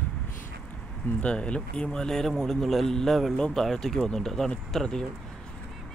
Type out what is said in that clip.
എന്തായാലും ഈ മലയുടെ മുകളിൽ നിന്നുള്ള എല്ലാ വെള്ളവും താഴത്തേക്ക് വന്നിട്ടുണ്ട്. അതാണ് ഇത്രയധികം.